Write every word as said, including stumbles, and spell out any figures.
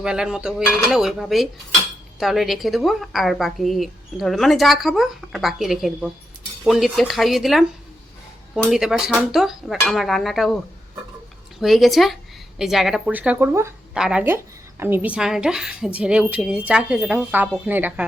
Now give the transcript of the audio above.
বেলার মতো হয়ে গেলে ওইভাবেই তাহলে রেখে দেবো, আর বাকি ধরো মানে যা খাবো আর বাকি রেখে দেবো। পণ্ডিতকে খাইয়ে দিলাম, পণ্ডিত এবার শান্ত। এবার আমার রান্নাটাও হয়ে গেছে, এই জায়গাটা পরিষ্কার করব। তার আগে আমি বিছানাটা ঝেড়ে উঠিয়ে নিয়েছি। চা খেয়েছে দেখো, কাপ ওখানে রাখা।